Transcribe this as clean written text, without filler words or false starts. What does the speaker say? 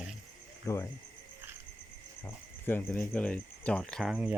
ด้วย ครับเครื่องตัวนี้ก็เลยจอดค้าง